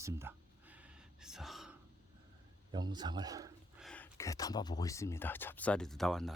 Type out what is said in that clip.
있습니다. 그래서 영상을 이렇게 담아보고 있습니다. 찹쌀이도 나왔나.